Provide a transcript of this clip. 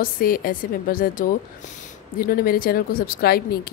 से ऐसे मेंबर्स हैं जिन्होंने मेरे चैनल को सब्सक्राइब नहीं किया।